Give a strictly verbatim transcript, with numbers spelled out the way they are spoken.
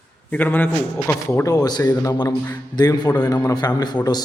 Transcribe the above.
ఇక్కడ మనకు ఒక ఫోటో వస్తే, ఏదైనా మనం దేవుని ఫోటో అయినా, మన ఫ్యామిలీ ఫొటోస్.